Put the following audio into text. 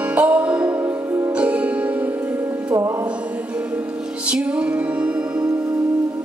Only boy you.